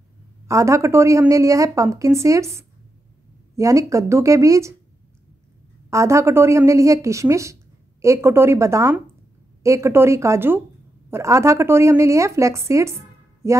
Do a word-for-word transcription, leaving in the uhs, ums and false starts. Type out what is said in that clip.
आधा कटोरी हमने लिया है पंपकिन सीड्स यानी कद्दू के बीज। आधा कटोरी हमने ली है किशमिश, एक कटोरी बादाम, एक कटोरी काजू और आधा कटोरी हमने लिया है फ्लैक्स सीड्स। या।